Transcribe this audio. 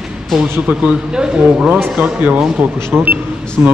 Получил такой образ, как я вам только что.